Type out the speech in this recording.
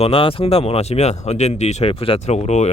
거나 상담 원하시면 언제든지 저희 부자트럭으로.